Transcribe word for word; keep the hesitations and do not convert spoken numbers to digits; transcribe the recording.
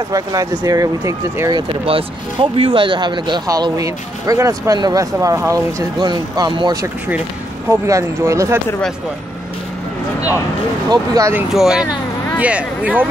Recognize this area. We take this area to the bus. Hope you guys are having a good Halloween. We're gonna spend the rest of our Halloween just going um, more trick-or-treating. Hope you guys enjoy. Let's head to the rest store. Uh, hope you guys enjoy. Yeah, we hope.